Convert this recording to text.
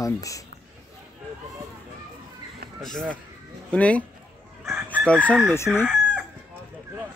Almış. Bu ne? Şu tavşan da şu ne?